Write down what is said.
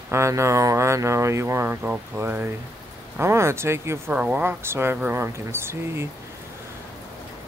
I know, you want to go play. I want to take you for a walk so everyone can see.